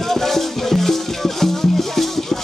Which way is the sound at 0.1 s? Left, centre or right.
Centre.